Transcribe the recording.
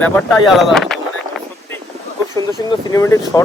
ব্যাপারটাই আলাদা হতো। মানে একদম সত্যি খুব সুন্দর সুন্দর সিনেমেটিক শট।